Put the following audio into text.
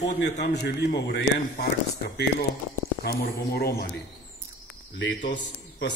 Prihodnje tam želimo urejen park s kapelo, kamor bomo romali. Letos pa.